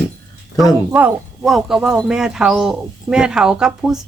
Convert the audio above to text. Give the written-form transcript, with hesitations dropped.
เทิง เว้าก็เว้าแม่เฒ่า แม่เฒ่ากับผู้